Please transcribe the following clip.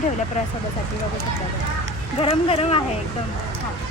ठेवल्या प्रसादासाठी, बघू शकता. गरम गरम आहे एकदम छान.